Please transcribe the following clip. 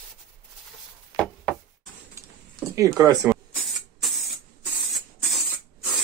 И красим.